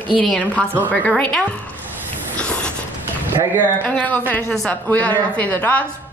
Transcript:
Eating an Impossible Burger right now. Tiger. I'm going to go finish this up. We got to go feed the dogs.